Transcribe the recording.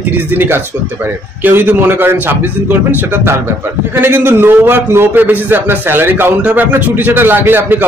30 দিনই কাজ করতে পারেন। কেউ যদি মনে করেন 26 দিন করবেন, সেটা তার ব্যাপার। এখানে কিন্তু no work no pay বেসিসে আপনার স্যালারি কাউন্ট হবে। আপনার ছুটি ছাটা লাগলে আপনি